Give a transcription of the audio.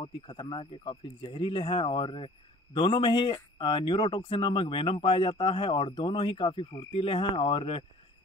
बहुत ही खतरनाक है, काफ़ी जहरीले हैं और दोनों में ही न्यूरोटॉक्सिन नामक वेनम पाया जाता है और दोनों ही काफ़ी फुर्तीले हैं और।